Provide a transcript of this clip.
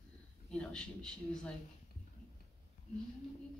You know, she was like, you